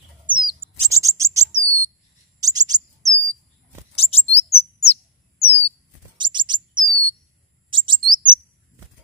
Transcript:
(no speech)